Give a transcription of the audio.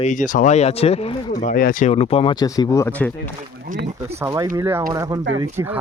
এই যে সবাই আছে, ভাই আছে, অনুপম আছে, শিবু আছে, তো সবাই মিলে আমরা এখন বেরিয়েছি।